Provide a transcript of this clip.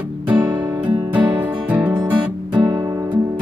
(no speech)